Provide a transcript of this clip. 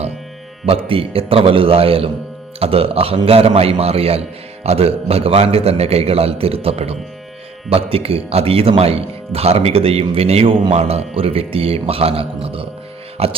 ഭക്തി എത്ര വലുതായാലും അത് അഹങ്കാരമായി മാറിയാൽ അത് ഭഗവാന്റെ തന്നെ കൈകളാൽ തിരുത്തപ്പെടും. ഭക്തിക്ക് അതീതമായി ധാർമ്മികതയും വിനയവുമാണ് ഒരു വ്യക്തിയെ മഹാനാക്കുന്നത്.